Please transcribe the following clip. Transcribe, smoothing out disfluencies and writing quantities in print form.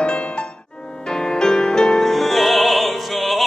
Love's